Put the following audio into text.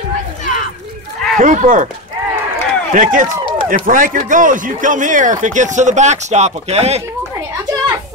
Cooper, if Riker goes, you come here. If it gets to the backstop, okay?